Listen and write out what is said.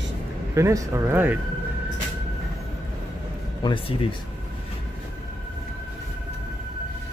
Finish? All right. Want to see these.